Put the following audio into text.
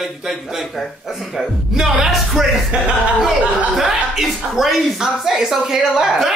Thank you, thank you, thank you. That's okay. No, that's crazy. No, that is crazy. I'm saying it's okay to laugh.